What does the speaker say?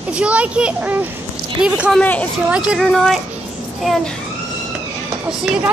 If you like it, or leave a comment if you like it or not, and I'll see you guys.